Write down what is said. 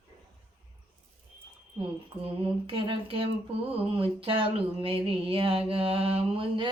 ముక్కు ముక్కెర కెంపు ముత్యాలు మెరియగా.